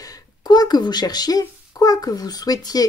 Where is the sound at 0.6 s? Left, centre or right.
Left.